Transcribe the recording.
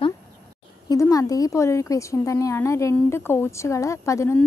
ഇതും അതേപോലൊരു ക്വസ്റ്റ്യൻ തന്നെയാണ്. രണ്ട് കോച്ചുകൾ 11.